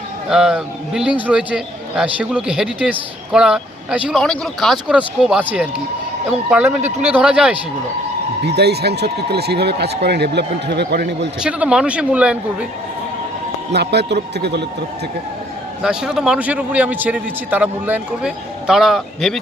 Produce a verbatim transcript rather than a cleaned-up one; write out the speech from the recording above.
Buildings রয়েছে, আহ, সেগুলোকে heritage করা, আহ, সেগুলো অনেকগুলো কাজ করার স্কোপ আছে আর কি, এবং পার্লামেন্টে তুলে ধরা যায় সেগুলো। বিদায়ী সাংসদ কি তাহলে সেইভাবে কাজ করেন, ডেভেলপমেন্ট সেভাবে করেনি বলছে? সেটা তো মানুষই মূল্যায়ন করবে। না, আপনাদের তরফ থেকে, দলের তরফ থেকে? না, সেটা তো মানুষের উপরেই আমি ছেড়ে দিচ্ছি, তারা মূল্যায়ন করবে, তারা ভেবে।